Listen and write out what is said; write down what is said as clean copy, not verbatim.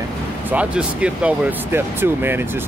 So I just skipped over step two, man, and just